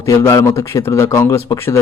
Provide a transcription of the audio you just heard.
ತೇರದಾಳ ಮತಕ್ಷೇತ್ರದ ಕಾಂಗ್ರೆಸ್ ಪಕ್ಷದ.